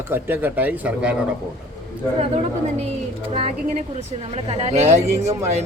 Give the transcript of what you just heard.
ഒറ്റക്കെട്ടായി സർക്കാരിനോടൊപ്പം ഉണ്ട്. അതോടൊപ്പം തന്നെ ഈ റാഗിങ്ങിനെ കുറിച്ച് നമ്മുടെ കലാലയങ്ങളിൽ റാഗിങ്ങും.